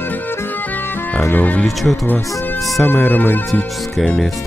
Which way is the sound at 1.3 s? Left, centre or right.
Left.